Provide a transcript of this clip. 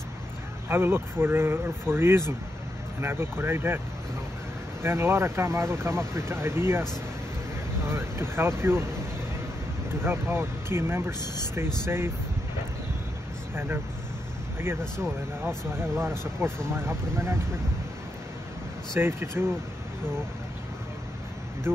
I will look for reason, and I will correct that. Then a lot of time I will come up with ideas to help you, to help our team members stay safe. And I guess that's all. And I also have a lot of support from my upper management, safety too. So do.